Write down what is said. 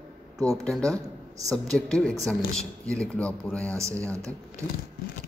To obtain a subjective examination. ये लिख लो आप पूरा यहाँ से यहाँ तक, ठीक।